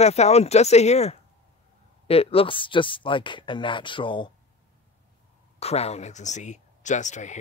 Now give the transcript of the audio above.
I found just here. It looks just like a natural crown, as you can see, just right here.